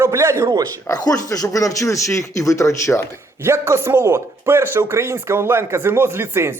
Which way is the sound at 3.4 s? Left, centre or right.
Right.